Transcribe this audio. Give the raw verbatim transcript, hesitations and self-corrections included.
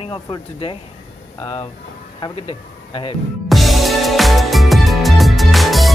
Off for today. Uh, have a good day ahead.